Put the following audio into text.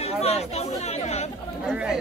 All right.